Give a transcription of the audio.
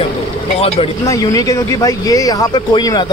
बहुत बढ़िया, इतना यूनिक है क्योंकि भाई ये यहाँ पे कोई नहीं बनाता।